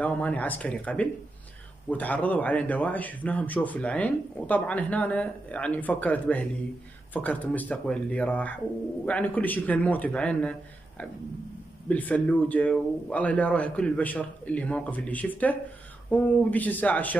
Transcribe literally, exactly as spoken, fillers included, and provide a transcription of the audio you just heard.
أنا عسكري قبل وتعرضوا علينا دواعش، شفناهم شوف العين. وطبعا هنا يعني فكرت باهلي، فكرت المستقبل اللي راح، ويعني كل شفنا الموت بعيننا بالفلوجه، والله لا يروح كل البشر اللي موقف اللي شفته. وبذيك الساعة.